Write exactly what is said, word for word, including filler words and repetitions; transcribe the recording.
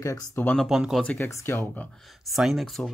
X, तो one upon cosec x क्या होगा, साइन एक्स होगा।